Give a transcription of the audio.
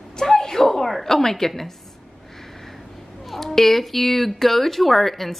Tiger! Oh my goodness. If you go to our